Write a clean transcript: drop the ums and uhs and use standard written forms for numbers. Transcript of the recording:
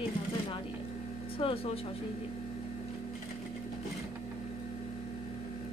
电墙在哪里啊？测的时候小心一点。